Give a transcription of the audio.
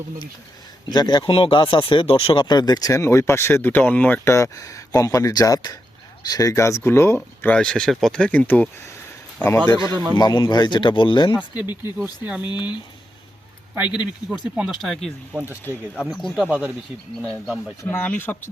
যাক, এখনো গাছ আছে। দর্শক আপনারা দেখছেন ওই পাশে দুটো অন্য একটা কোম্পানির জাত, সেই গাছগুলো প্রায় শেষের পথে, কিন্তু আমাদের মামুন ভাই যেটা বললেন, আজকে বিক্রি করছি আমি পাইকারি বিক্রি করছি 50 টাকা কেজি। 50 টাকা কেজি। আপনি কোনটা বাজারে বেশি মানে দাম পাইছেন? না, আমি সবচেয়ে।